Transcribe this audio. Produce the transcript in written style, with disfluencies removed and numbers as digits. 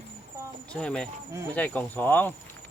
ใช่ไหม ไม่ใช่กล่องสอง